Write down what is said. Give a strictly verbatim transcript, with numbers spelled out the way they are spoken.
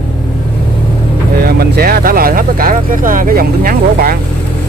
Thì mình sẽ trả lời hết tất cả các cái dòng tin nhắn của các bạn.